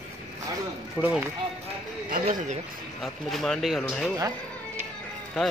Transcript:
पुढं म्हणजे आत बसायचं का? आतमध्ये मांडी घालून आहे हो. काय?